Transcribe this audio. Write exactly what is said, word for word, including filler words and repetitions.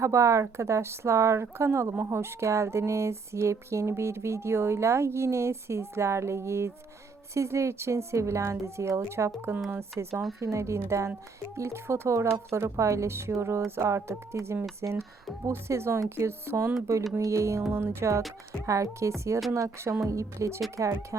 Merhaba arkadaşlar, kanalıma hoş geldiniz. Yepyeni bir videoyla yine sizlerleyiz. Sizler için sevilen dizi Yalı Çapkını'nın sezon finalinden ilk fotoğrafları paylaşıyoruz. Artık dizimizin bu sezonki son bölümü yayınlanacak. Herkes yarın akşamı iple çekerken